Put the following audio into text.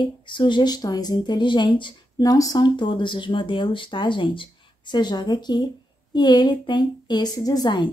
Sugestões inteligentes, não são todos os modelos, tá, gente? Você joga aqui e ele tem esse design.